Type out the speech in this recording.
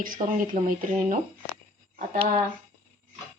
Mix करून घेतलं मैत्रिणींनो. आता.